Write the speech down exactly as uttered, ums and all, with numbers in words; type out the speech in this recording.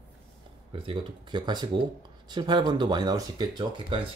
그래서 이것도 꼭 기억하시고 칠, 팔 번도 많이 나올 수 있겠죠. 객관식.